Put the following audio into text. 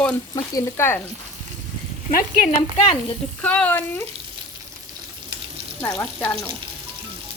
คนมากินด้วยกัน มากินน้ำกันจ้ะทุกคน ไหนวะจานหนู